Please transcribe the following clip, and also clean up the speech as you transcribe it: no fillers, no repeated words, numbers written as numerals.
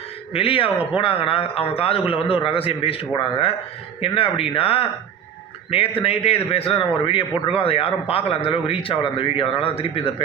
வெளியே அவங்க போனாங்கன்னா அவங்க காதுக்குள்ளே வந்து ஒரு ரகசியம் பேசிட்டு போனாங்க. என்ன அப்படின்னா, நேற்று நைட்டே இது பேசுனா நம்ம ஒரு வீடியோ போட்டிருக்கோம், அதை யாரும் பார்க்கல, அந்தளவுக்கு ரீச் ஆகல அந்த வீடியோ. அதனால தான் திருப்பி இதை.